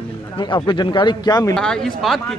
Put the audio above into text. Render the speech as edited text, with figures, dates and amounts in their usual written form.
नहीं, आपको जानकारी क्या मिली? इस बात की।